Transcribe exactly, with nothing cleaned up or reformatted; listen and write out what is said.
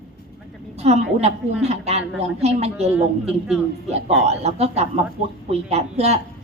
ทำอุณหภูมิทางการเมืองให้มันเย็นลงจริง ๆ เสียก่อน แล้วก็กลับมาพูดคุยกันเพื่อ